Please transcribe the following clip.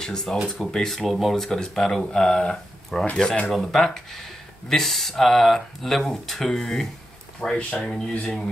Is the old school Beastlord model. He's got his battle standard on the back. This level 2 Brave Shaman using